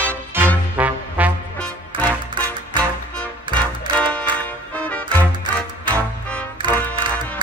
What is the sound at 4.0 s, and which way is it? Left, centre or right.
Music, centre.